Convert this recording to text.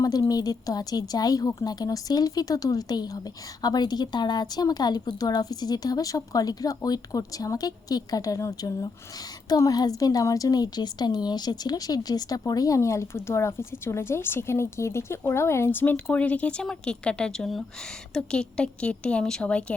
আমাদের মেয়েদের তো আছে, যাই হোক না কেন সেলফি তো তুলতেই হবে। আবার এদিকে তারা আছে, আমাকে আলিপুরদুয়ার অফিসে যেতে হবে, সব কলিগরা ওয়েট করছে আমাকে কেক কাটানোর জন্য। তো আমার হাজব্যান্ড আমার জন্য এই ড্রেসটা নিয়ে এসেছিলো, সেই ড্রেসটা পরেই আমি আলিপুরদুয়ার অফিসে চলে যাই। সেখানে গিয়ে দেখি ওরাও অ্যারেঞ্জমেন্ট করে রেখেছে আমার কেক কাটার জন্য। তো কেকটা কেটে আমি সবাইকে।